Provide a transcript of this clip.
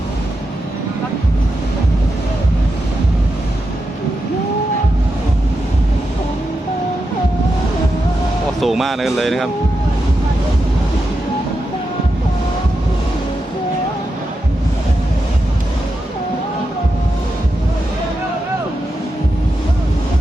โอ้สูงมากเลยนะครับ